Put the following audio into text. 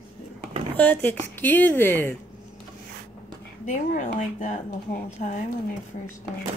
What excuses? They weren't like that the whole time when they first started.